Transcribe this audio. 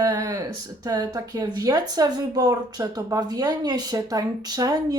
Te takie wiece wyborcze, to bawienie się, tańczenie.